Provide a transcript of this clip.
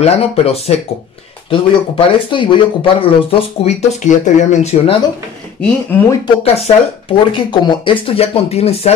Poblano, pero seco. Entonces voy a ocupar esto y voy a ocupar los dos cubitos que ya te había mencionado. Y muy poca sal, porque como esto ya contiene sal,